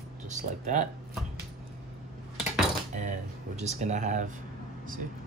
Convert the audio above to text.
Just like that. And we're just gonna have, see?